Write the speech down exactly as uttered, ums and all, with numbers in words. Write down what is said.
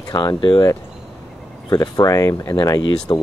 Conduit for the frame, and then I used the